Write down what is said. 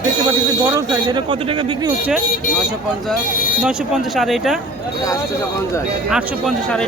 দেখতে পাচ্ছি যে বড় সাইজ, এটা কত টাকা বিক্রি হচ্ছে? 950। 950। আর এটা? 850। 850। আর।